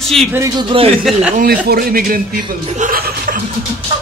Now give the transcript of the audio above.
Cheap. Very good price. Only for immigrant people.